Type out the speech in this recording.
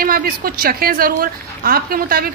आप इसको चखें ज़रूर, आपके मुताबिक।